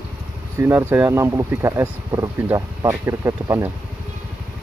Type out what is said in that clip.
Sinar Jaya 63S berpindah parkir ke depannya.